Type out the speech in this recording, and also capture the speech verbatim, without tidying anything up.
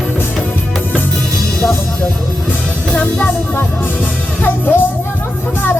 네가 없어도 남자는 많아. 할 테면 어서 가라.